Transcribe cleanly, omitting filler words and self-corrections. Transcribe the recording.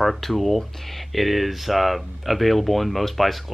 Park tool. It is available in most bicycle